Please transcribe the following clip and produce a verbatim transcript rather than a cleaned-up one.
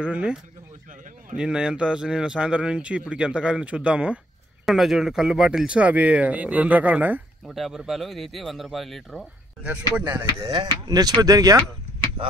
చూడండి, నిన్న ఎంత నిన్న సాయంత్రం నుంచి ఇప్పటికి ఎంత కారిందో చూద్దాము. ఉన్నాయి చూడండి కళ్ళు బాటిల్స్, అవి రెండు రకాలు ఉన్నాయి. నూట యాభై రూపాయలు, ఇది అయితే వంద రూపాయలు లీటరు. నెక్స్ట్ దేనికి?